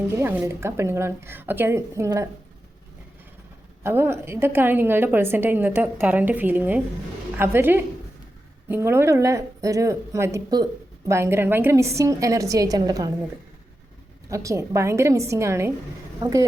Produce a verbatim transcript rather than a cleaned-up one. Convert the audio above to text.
അങ്ങനെ എടുക്കാം, പെണ്ണുങ്ങളാണ്. ഓക്കെ, അത് നിങ്ങളെ. അപ്പോൾ ഇതൊക്കെയാണ് നിങ്ങളുടെ പേഴ്സന്റെ ഇന്നത്തെ കറൻറ്റ് ഫീലിങ്. അവർ നിങ്ങളോടുള്ള ഒരു മതിപ്പ് ഭയങ്കരമാണ്, ഭയങ്കര മിസ്സിങ് എനർജി ആയിട്ടാണ് ഇവിടെ കാണുന്നത്. ഓക്കെ, ഭയങ്കര മിസ്സിങ് ആണ് നമുക്ക്.